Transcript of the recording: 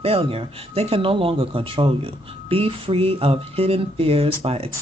Failure, they can no longer control you. Be free of hidden fears by